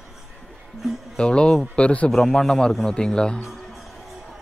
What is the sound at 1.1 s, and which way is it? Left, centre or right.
Speech, centre.